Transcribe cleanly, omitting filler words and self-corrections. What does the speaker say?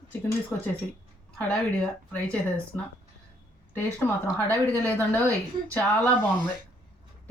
Chicken తీసుకొచ్చేసి హడావిడిగా fry చేసేస్తున్నా. Taste మాత్రం హడావిడిగా లేదండి, చాలా బాగుంది.